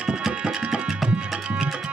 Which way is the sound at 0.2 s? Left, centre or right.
Centre.